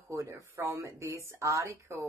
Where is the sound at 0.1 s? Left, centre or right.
Right.